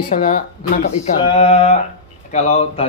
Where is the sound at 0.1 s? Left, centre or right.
Left.